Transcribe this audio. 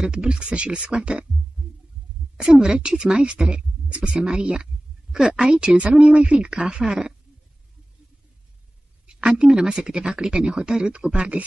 Brusc să și-l scoată. Să nu răciți, maestre," spuse Maria, că aici, în salon, e mai frig ca afară. Antim rămase câteva clipe nehotărât, cu par de